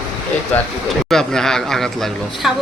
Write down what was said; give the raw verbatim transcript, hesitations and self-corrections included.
এই তো আর কি করবো। আপনার আ- আঘাত লাগলো?